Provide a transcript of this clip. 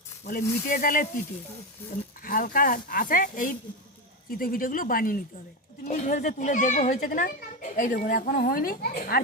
বলে মিটে জালে পিঠে, হালকা আছে এই চিতই পিঠেগুলো বানিয়ে নিতে হবে। 2-3 মিনিট হয়েছে, তুলে দেখবো হয়েছে কিনা। এই দেখুন এখনও হয়নি আর।